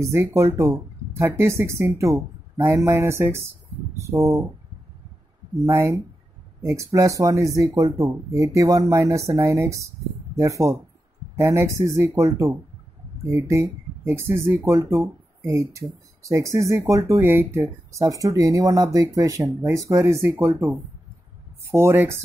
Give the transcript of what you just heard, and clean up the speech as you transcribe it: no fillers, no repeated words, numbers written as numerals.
Is equal to 36 into 9 minus x. So 9 x plus 1 is equal to 81 minus 9x. Therefore 10x is equal to 80, x is equal to 8. So x is equal to 8, substitute any one of the equation. Y square is equal to 4x.